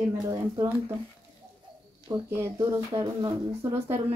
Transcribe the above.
Que me lo den pronto, porque es duro estar uno, no solo estar uno.